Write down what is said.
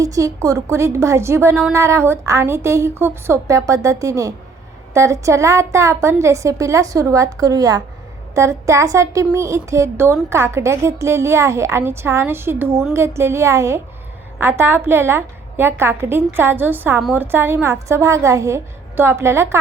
ची कुरकुरीत भजी बनवणार आहोत आणि तेही खूप सोप्या पद्धतीने. तर चला आता आपण रेसिपीला सुरुवात करूया. तर त्यासाठी मी इथे 2 काकड्या घेतलेली आहे आणि छान अशी धुवून घेतलेली आहे. आता आपल्याला या काकडींचा जो समोरचा आणि मागचा भाग आहे तो आपल्याला.